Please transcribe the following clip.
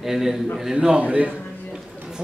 En el nombre.